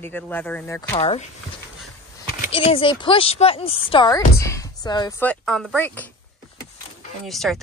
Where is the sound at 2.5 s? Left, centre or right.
Centre.